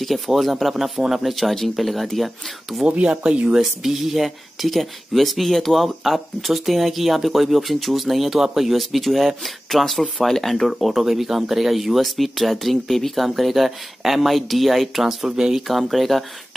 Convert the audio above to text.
ठीक है, for example अपना फ़ोन आपने चार्जिंग पे लगा दिया तो वो भी आपका USB ही है। ठीक है, USB ही है। तो आप सोचते हैं कि यहाँ पे कोई भी ऑप्शन चूज नहीं है, तो आपका USB जो है transfer file Android auto पे भी काम करेगा, USB tethering पे भी काम करेगा, MIDI transfer पे भी काम करेगा।